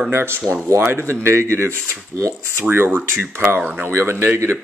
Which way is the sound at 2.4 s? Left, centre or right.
Right.